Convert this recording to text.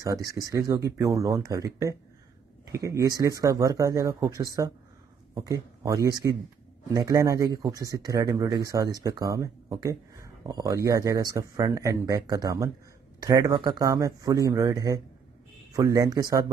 साथ इसकी स्लीव्स होगी pure lawn fabric पे, ठीक है। ये स्लीव्स का वर्क आ जाएगा खूबसूरत सा, ओके। और ये इसकी नेकलाइन आ जाएगी खूबसूरत सी थ्रेड एम्ब्रॉयडरी के साथ, इस पे काम है, ओके। और ये आ जाएगा इसका front end back का दामन, थ्रेड वर्क का काम है, फुल एम्ब्रॉयड है, फुल लेंथ के साथ।